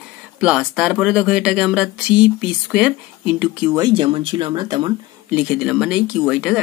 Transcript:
Plus তারপরে দেখো এটাকে আমরা 3 P square into Q I যেমন ছিল আমরা তেমন লিখে দিলাম, মানে এই কিউ আইটা।